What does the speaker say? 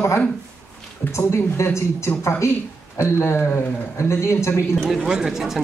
طبعا التنظيم الذاتي التلقائي الذي ينتمي إلى الندوة التي.